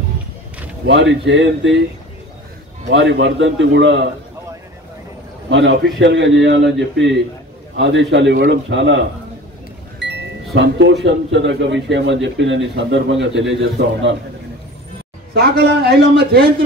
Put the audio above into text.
వారి జయంతి, వారి వర్ధంతి కూడా మన అఫీషియల్గా చేయాలని చెప్పి ఆదేశాలు ఇవ్వడం చాలా సంతోషించదగ్గ విషయం అని చెప్పి నేను ఈ సందర్భంగా తెలియజేస్తా ఉన్నాను. చాకలి ఐలమ్మ జయంతి.